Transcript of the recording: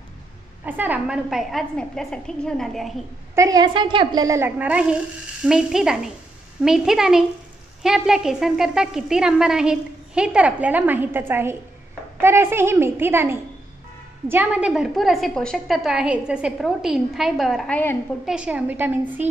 असा रामबाण उपाय आज मी आपल्यासाठी घेऊन आले आहे. तर यासाठी आपल्याला लागणार आहे मेथीदाणे. मेथीदाणे हे आपल्या केसांकरता किती रामबाण आहेत हे तर आपल्याला माहीतच आहे. तर असे हे मेथीदाणे ज्यामध्ये भरपूर असे पोषक तत्व आहेत, जसे protein, fibre, iron, potassium, vitamin C.